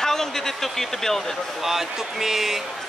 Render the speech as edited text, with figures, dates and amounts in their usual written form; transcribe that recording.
How long did it took you to build it? It took me